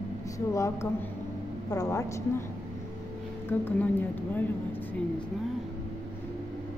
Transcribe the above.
Все лаком пролачено. Как оно не отваливается, я не знаю.